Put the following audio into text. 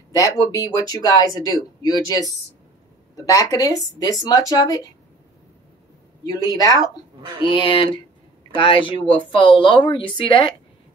That would be what you guys would do. You're just, the back of this, this much of it, you leave out, and guys, you will fold over. You see that?